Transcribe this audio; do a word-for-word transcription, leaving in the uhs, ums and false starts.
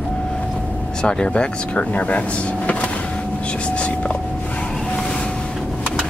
Side airbags, curtain airbags. It's just the seatbelt.